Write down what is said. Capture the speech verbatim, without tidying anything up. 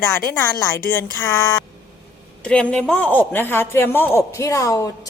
ดาได้นานหลายเดือนค่ะ เตรียมในหม้ออบนะคะ เตรียมหม้ออบที่เรา